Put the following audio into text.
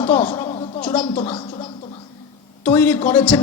চূড়ান্ত না, তৈরি করেছেন।